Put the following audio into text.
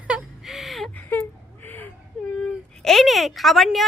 এই নে খাবার নেওয়ার।